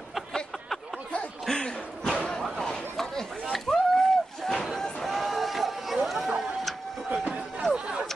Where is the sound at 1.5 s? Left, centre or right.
Left.